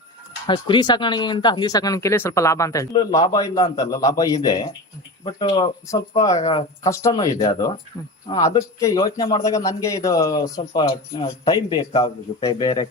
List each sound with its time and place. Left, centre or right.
0.4 s speech: centre